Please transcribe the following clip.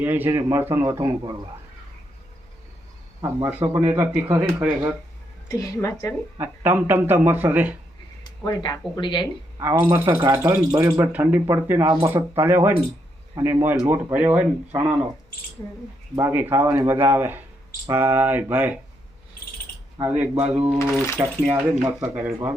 એ છે ને મરચાંનું અથાણું કરવા. આ મરચાં પણ એટલા તીખા છે ને ખરેખર. તે મરચાં. આ ટમ ટમતા મરચાં છે. કોઈ ટાંક ઉકળી જાય ને. આવા મરચાં ખાધા હોય ને, બરાબર ઠંડી પડતી ને આ મરચાં તળ્યા હોય ને અને એમાં લોટ ભર્યો હોય ને ચણાનો, બાકી ખાવાની મજા આવે ભાઈ ભાઈ. હવે એક બાજુ ચટણી આવે ને મસ્ત કરે.